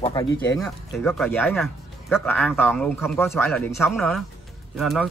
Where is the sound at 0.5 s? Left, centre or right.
Centre.